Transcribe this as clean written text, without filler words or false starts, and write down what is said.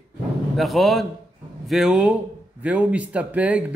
נכון? והוא מסתפק.